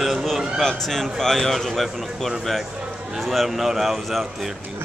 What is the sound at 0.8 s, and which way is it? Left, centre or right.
Speech, centre.